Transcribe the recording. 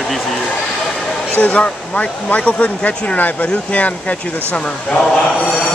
Busy year. Cesar, Michael couldn't catch you tonight, but who can catch you this summer?